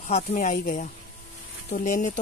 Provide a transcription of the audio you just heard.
हाथ में आ ही गया, तो लेने तो।